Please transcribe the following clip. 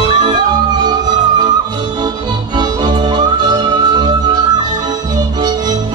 (no speech)